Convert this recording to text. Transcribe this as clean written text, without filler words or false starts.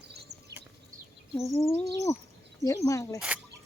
โอ้ เยอะมากเลย